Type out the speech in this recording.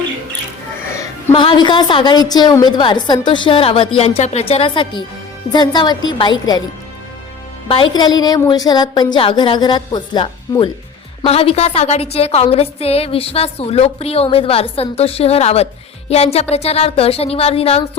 महाविकास आघाडीचे उमेदवार संतोष रावत यांच्या प्रचारासाठी झंझावाती bike rally. Bike रॅलीने मूल शहरात पंजा घराघरात पोचला. मूल महाविकास आघाडीचे काँग्रेसचे विश्वासू लोकप्रिय उमेदवार संतोष सिंह रावत यांच्या प्रचारार्थ शनिवार दिनांक.